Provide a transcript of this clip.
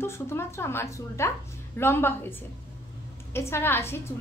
শুধুমাত্র আমার চুলটা লম্বা হয়েছে। এছাড়া আসি।